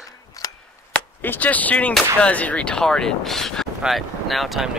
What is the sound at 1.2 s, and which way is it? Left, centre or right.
Speech, left.